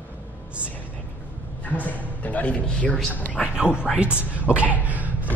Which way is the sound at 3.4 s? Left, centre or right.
Centre.